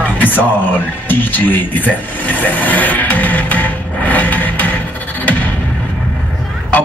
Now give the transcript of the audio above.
Vishal DJ Effect.